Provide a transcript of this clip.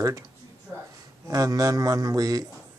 And then when we